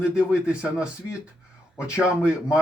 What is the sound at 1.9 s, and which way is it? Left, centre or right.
Speech, centre.